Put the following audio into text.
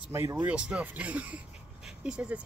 It's made of real stuff too. He says it's